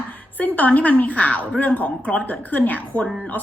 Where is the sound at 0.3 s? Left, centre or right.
Left.